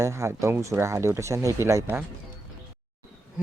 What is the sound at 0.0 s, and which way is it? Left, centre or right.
Speech, right.